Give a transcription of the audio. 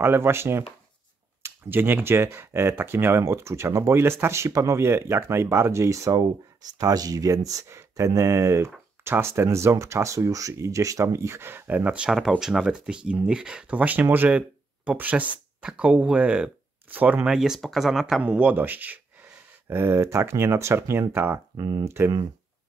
Ale właśnie gdzieniegdzie takie miałem odczucia. No bo ile starsi panowie jak najbardziej są stazi, więc ten czas, ten ząb czasu już gdzieś tam ich nadszarpał, czy nawet tych innych, to właśnie może poprzez taką formę jest pokazana ta młodość, tak, nie nadszarpnięta tym.